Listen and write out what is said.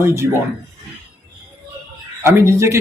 জীবন। আমি নিজেকে।